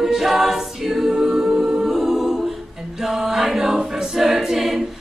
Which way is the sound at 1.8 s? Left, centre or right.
Centre.